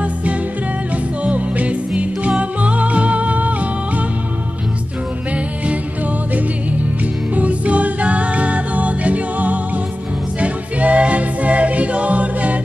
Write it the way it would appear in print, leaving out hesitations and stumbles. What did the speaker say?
Entre los hombres y tu amor, instrumento de ti, un soldado de Dios, ser un fiel seguidor de